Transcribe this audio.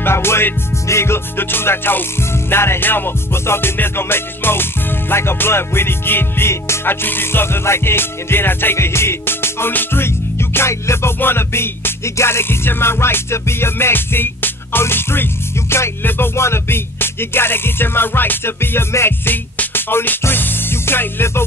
By what, nigga? The truth I told. Not a hammer, but something that's gonna make you smoke. Like a blunt when it get lit. I treat these suckers like ink and then I take a hit. On the streets, you can't live a wannabe. You gotta get your mind right to be a maxi. On the streets, you can't live a wannabe. You gotta get your mind right to be a maxi. On the streets, you can't live a